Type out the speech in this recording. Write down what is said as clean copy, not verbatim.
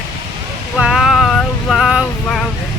Wow wow wow.